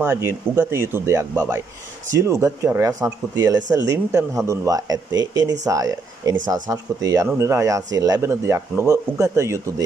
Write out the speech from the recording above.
සමාජයෙන් උගත යුතු දෙයක් බවයි. සියලු උගත්චර්යා සංස්කෘතිය ලෙස ලින්ටන් හඳුන්වා ඇත්තේ එනිසාය. එනිසා සංස්කෘතිය යනු නිරායාසයෙන් ලැබෙන දෙයක් නොව උගත යුතු දෙයක්.